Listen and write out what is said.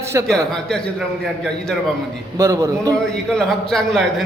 क्षेत्रात. त्या क्षेत्रामध्ये, आमच्या विदर्भामध्ये. म्हणून इकडला भाग चांगला आहे.